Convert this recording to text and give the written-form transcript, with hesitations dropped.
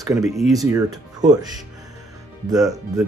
It's going to be easier to push the